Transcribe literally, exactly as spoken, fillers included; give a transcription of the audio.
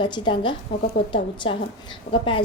ఖచ్చితంగా ఒక కొత్త ఉత్సాహం, ఒక.